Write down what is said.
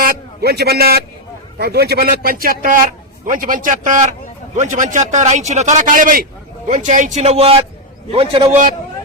250, 250, 75, 275, 275, 80. चला काळेबाई, 280, 90, 290.